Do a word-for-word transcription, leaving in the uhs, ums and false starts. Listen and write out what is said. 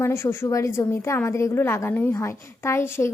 মানে শ্বশুরবাড়ির জমিতে আমাদের এগুলো লাগানোই হয়, তাই সেই।